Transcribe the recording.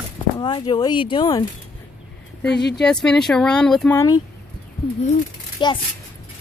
Elijah, what are you doing? Did you just finish a run with mommy? Mm-hmm. Yes.